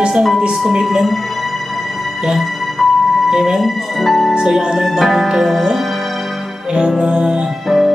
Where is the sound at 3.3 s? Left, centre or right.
Centre.